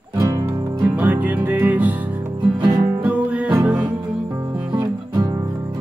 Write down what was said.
Imagine there's no heaven.